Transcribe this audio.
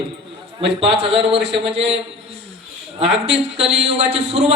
म्हणजे 5000 वर्ष म्हणजे अगदीच कलियुगाची सुरुवात.